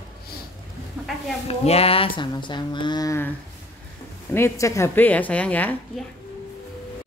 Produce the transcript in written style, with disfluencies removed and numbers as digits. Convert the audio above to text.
Makasih ya, Bu. Ya, sama-sama. Ini cek HB ya, sayang ya. Iya.